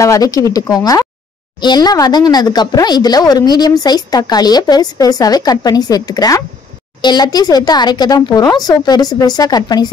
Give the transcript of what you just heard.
வதக்கி விட்டுக்கோங்க. எல்லாம் வதங்கினதுக்கப்புறம் இதில் ஒரு மீடியம் சைஸ் தக்காளியை பெருசு பெருசாகவே கட் பண்ணி சேர்த்துக்கிறேன். எல்லாத்தையும் சேர்த்து அரைக்க தான் போகிறோம். ஸோ பெருசு பெருசாக கட் பண்ணி.